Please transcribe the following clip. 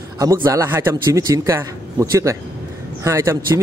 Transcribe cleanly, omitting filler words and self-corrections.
Ở mức giá là 299k một chiếc này. 299.